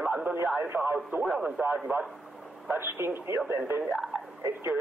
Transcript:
Anderen ja einfach auch zuhören und sagen, was stinkt dir denn? Denn es gehört